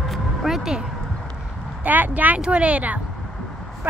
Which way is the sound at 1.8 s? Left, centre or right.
Right.